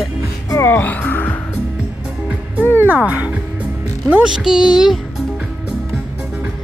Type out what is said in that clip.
No. Nóżki!